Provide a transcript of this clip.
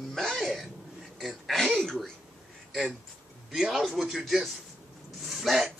Mad and angry and be honest with you, just flat.